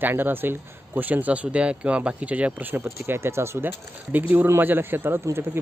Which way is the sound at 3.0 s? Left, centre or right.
Right.